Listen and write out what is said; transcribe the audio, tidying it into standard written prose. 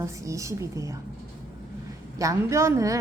20이 돼요. 양변을